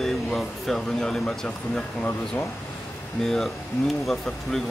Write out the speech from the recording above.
Ou à faire venir les matières premières qu'on a besoin. Mais nous, on va faire tous les grands.